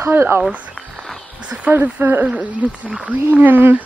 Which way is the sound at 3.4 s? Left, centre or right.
Right.